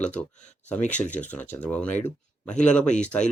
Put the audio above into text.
సమీక్షలు చేస్తున్న చంద్రబాబు నాయుడు మహిళలపై ఈ స్థాయిలో.